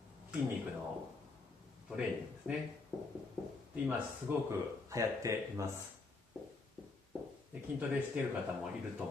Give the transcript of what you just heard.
筋肉のトレーニングですね。で、今すごく流行っています。で、筋トレしている方もいると。